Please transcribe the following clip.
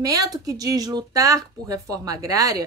Que diz lutar por reforma agrária.